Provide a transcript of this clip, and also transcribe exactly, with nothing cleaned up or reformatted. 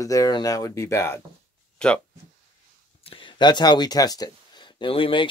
There, and that would be bad. So that's how we test it. And we make